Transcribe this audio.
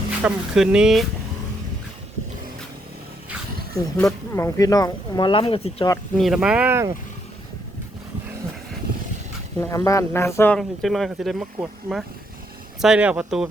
ค่ำคืนนี้ นี่รถของพี่น้องหมอลำก็สิจอดนี่ละมั้ง หน้าบ้านหน้าซอง จักหน่อยก็สิได้มากวดมาใส่แล้วประตู